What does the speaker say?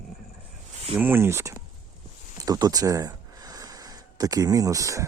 імунність. Тобто це такий мінус.